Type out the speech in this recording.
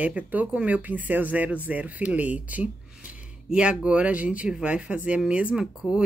Eu tô com o meu pincel 00 filete. E agora, a gente vai fazer a mesma coisa.